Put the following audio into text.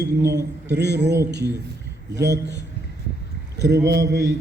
Рівно 3 роки, як кривавий.